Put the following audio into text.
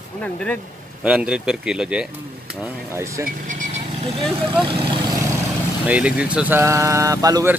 100. 100 per kilo, Je. Ah, ayos yan. Mahilig dito sa followers.